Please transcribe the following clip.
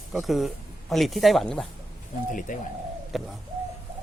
ก็คือผลิตที่ไต้หวันหรือเปล่า มันผลิตไต้หวัน แต่ว่า